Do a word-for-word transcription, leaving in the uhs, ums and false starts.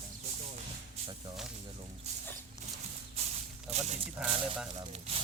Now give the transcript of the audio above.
สจที่จะลง เอาวันที่สิบห้าเลยปะ ศาลาบูชา